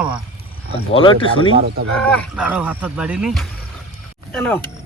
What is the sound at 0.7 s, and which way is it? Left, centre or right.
Speech, centre.